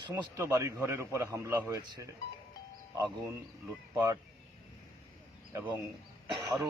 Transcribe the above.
সমস্ত বাড়িঘরের উপরে হামলা হয়েছে, আগুন, লুটপাট এবং আরও।